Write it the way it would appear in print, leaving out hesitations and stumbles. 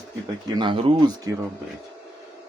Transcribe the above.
Такі нагрузки робити.